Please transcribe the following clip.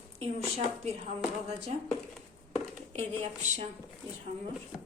Yumuşak bir hamur olacak. Ele yapışan bir hamur.